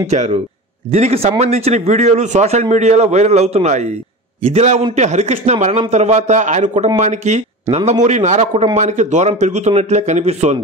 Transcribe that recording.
దీనికి సంబంధించిన వీడియోలు సోషల్ మీడియాలో వైరల్ అవుతున్నాయి. ఇదిలా ఉంటే హరికృష్ణ మరణం తర్వాత ఆయన కుటుంబానికి, నందమూరి నారా కుటుంబానికి దూరం పెరుగుతున్నట్లే కనిపిస్తోంది.